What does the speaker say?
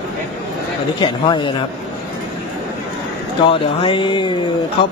ตอนนี้แขนห้อยเลยนะครับ ก็เดี๋ยวให้เข้า